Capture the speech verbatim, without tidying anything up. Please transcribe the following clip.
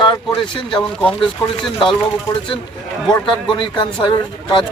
করেছেন, যেমন কংগ্রেস করেছেন, লালবাবু করেছেন, বরকত গনি খান সাহেবের কাজ।